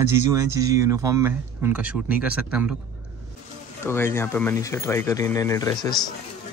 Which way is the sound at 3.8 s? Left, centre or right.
Centre.